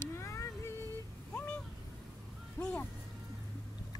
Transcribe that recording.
Marley. Hey, me. Mia.